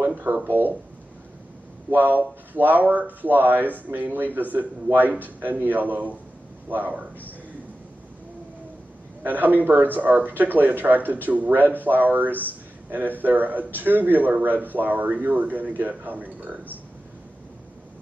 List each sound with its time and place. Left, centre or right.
0.0 s speech: right
1.9 s speech: right
9.2 s speech: right